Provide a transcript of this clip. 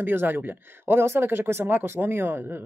bio zaljubljen. Ove ostale, kaže, koje sam lako slomio,